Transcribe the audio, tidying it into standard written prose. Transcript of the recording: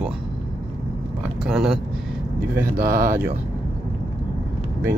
Bacana de verdade, ó. Bem